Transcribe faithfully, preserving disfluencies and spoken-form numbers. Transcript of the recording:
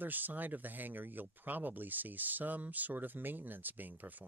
Side of the hangar, you'll probably see some sort of maintenance being performed.